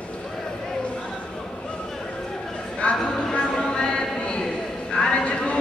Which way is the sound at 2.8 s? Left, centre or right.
Left.